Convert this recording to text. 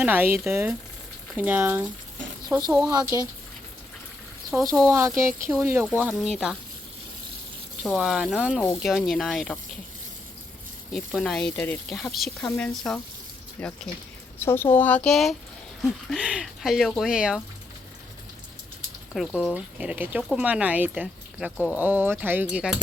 아이들 그냥 소소하게 소소하게 키우려고 합니다. 좋아하는 옥연이나 이렇게 이쁜 아이들 이렇게 합식하면서 이렇게 소소하게 하려고 해요. 그리고 이렇게 조그만 아이들, 그래갖고 다육이가.